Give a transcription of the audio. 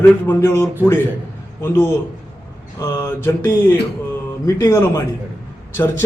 ಆಡಳಿತ ಮಂಡಳಿಯವರು ಕೂಡಿ ಒಂದು ಜಂಟಿ ಮೀಟಿಂಗನ್ನು ಮಾಡಿ ಚರ್ಚೆ.